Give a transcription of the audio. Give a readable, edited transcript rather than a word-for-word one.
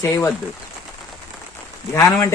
చేయవద్దు. ధ్యానం అంటే.